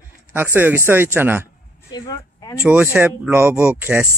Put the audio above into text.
악서 여기 써있잖아. 조셉 Love Guess.